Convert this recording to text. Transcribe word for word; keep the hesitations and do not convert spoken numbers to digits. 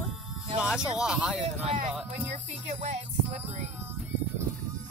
No, that's a lot higher than I thought. When your feet get wet, it's slippery.